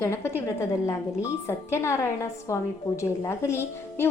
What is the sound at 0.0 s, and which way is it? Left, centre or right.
A woman's voice, left.